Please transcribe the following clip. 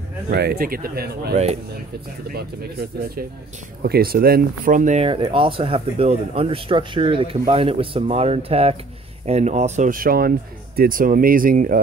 Right. To get the panel right, and then fits it to the box to make sure it's the right shape. Okay, so then from there, they also have to build an understructure. They combine it with some modern tech, and also Sean did some amazing